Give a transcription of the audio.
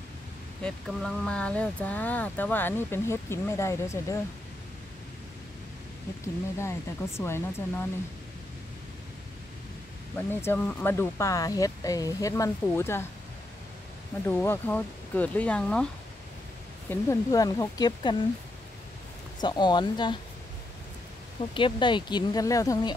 เห็ดกำลังมาแล้วจ้า แต่ว่าอันนี้เป็นเห็ดกินไม่ได้เด้อจ้ะเด้อ เห็ดกินไม่ได้ แต่ก็สวยเนาะจ้ะเนาะนี่ วันนี้จะมาดูป่าเห็ด เห็ดมันปูจ้ะ มาดูว่าเขาเกิดหรือยังเนาะ เห็นเพื่อนๆ เขาเก็บกันสะออนจ้ะ เขาเก็บได้กินกันแล้วทางนี้